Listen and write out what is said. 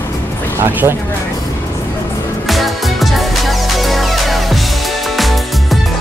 Actually.